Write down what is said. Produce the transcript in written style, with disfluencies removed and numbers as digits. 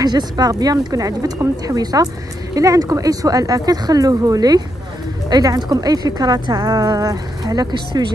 J'espère bien تكون عجبتكم التحويسه. الا عندكم اي سؤال أكيد خلوه لي، الا عندكم اي فكرة تاع على كاش sujet.